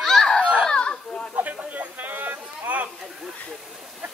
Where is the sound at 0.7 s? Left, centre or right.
Left.